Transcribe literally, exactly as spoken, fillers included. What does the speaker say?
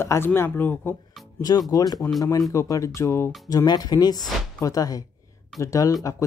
आज मैं आप लोगों को जो गोल्ड ऑर्नामेंट के ऊपर जो जो मैट फिनिश होता है, जो डल आपको।